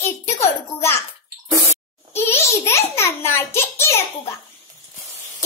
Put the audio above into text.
ഇട്ട് കൊടുക്കുക. ഇനി ഇത് നന്നായിട്ട് ഇളക്കുക.